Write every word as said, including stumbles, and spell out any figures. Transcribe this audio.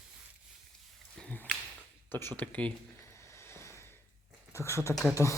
Так що такий. Так що таке то.